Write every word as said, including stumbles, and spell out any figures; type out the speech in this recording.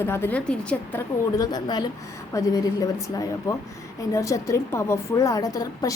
അതിന് തിരിച്ച് എത്ര കോടികൾ തന്നാലും മതി വരില്ല, മനസ്സിലായോ? അപ്പോൾ എനർജി അത്രയും പവർഫുള്ളാണ്, അത്ര.